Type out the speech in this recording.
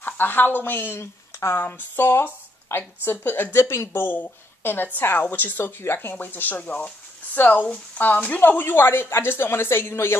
A Halloween sauce, like to put a dipping bowl in a towel, which is so cute. I can't wait to show y'all. So, you know who you are. I just didn't want to say you know your